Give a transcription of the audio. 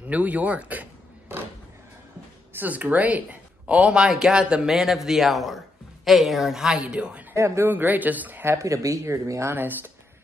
New York. This is great. Oh my God, the man of the hour. Hey Aaron, how you doing? Hey, I'm doing great. Just happy to be here, to be honest.